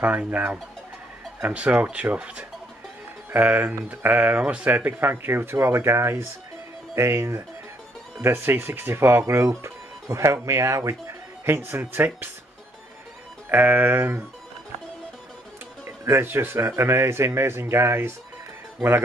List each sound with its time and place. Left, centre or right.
0.0 s music: right
1.4 s speech: centre; by 11.8 s right
11.8 s music: right
13.5 s music: right
15.8 s speech: right